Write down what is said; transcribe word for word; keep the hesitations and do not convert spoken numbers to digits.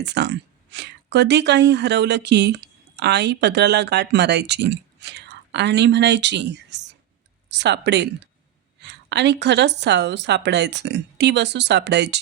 कधी काही हरवलं की आई पदराला गाठ मारायची आणि म्हणायची, सापडेल. आणि खरंच सा सापडायचं, ती वस्तू सापडायची.